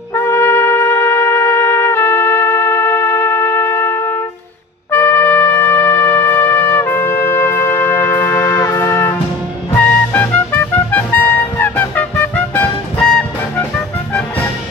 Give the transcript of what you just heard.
(no speech)